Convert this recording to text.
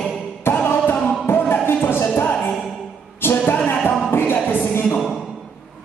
Kama utamponda kichwa shetani, shetani atampiga kisigino.